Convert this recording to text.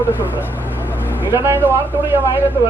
சொல்றேன். இல்லைன்னா இந்த வார்த்தையுடைய வாயிலிருந்து.